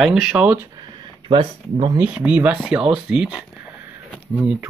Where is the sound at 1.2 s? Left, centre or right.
Right.